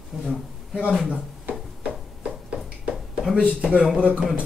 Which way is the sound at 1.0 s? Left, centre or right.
Right.